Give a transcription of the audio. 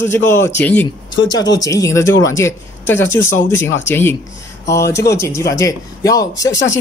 是这个剪影，这个叫做剪影的这个软件，大家去搜就行了。剪影，这个剪辑软件。然后像现。